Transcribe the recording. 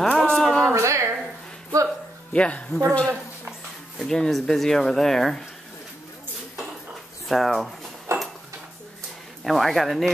Most of them are over there. Look. Yeah, Virginia's busy over there. So, and I got a new